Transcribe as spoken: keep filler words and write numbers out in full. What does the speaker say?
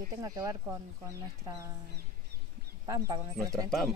Que tenga que ver con, con nuestra pampa, con nuestra Nuestras pampas.